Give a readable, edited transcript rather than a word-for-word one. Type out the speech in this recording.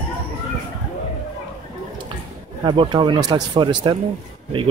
Här borta har vi någon slags föreställning. Vi går